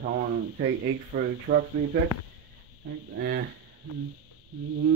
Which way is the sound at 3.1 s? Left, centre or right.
Right.